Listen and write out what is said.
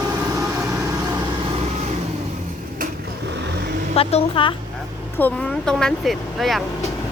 ปะตุงคะ ถมตรงนั้นเสร็จแล้วยัง